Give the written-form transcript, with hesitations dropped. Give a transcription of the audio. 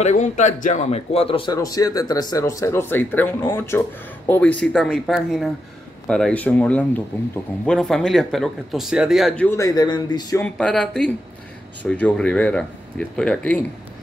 Preguntas, llámame 407-300-6318 o visita mi página paraisoenorlando.com. Bueno, familia, espero que esto sea de ayuda y de bendición para ti. Soy Joe Rivera y estoy aquí.